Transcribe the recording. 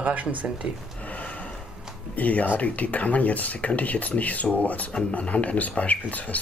Überraschend sind die? Ja, die könnte ich jetzt nicht so anhand eines Beispiels.